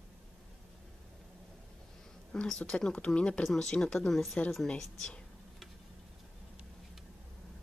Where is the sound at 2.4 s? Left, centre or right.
Centre.